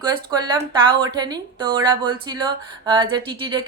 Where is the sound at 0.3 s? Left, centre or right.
Centre.